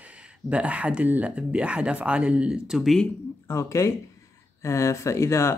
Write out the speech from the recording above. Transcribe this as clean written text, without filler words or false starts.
بأحد أفعال ال to be، okay. فإذا.